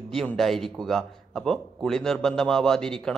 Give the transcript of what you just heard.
ഉണ്ടായിരിക്കുക. അപ്പോൾ കുളി നിർബന്ധമാവാതിരിക്കണം.